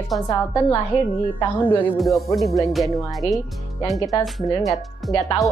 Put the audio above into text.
Consultant lahir di tahun 2020 di bulan Januari, yang kita sebenarnya nggak tahu.